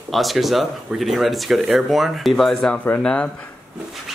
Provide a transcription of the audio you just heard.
Oscar's up. We're getting ready to go to Airborne. Levi's down for a nap.